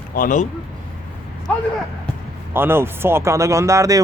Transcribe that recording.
Anıl. Anıl sol kanada gönderdi.